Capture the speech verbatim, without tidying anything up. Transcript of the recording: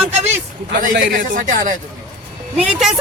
वीस. कुठला कुठला एरिया तो? कशासाठी आलाय तुम्ही? मी इथे.